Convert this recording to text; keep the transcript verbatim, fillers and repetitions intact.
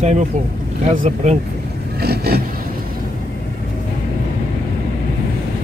Aí, meu povo, Casa Branca.